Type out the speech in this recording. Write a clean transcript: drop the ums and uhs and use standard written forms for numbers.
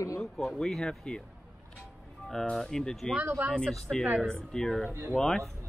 Look what we have here. Inderjeet and his dear, dear wife.